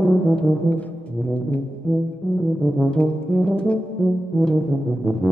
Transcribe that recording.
(no speech)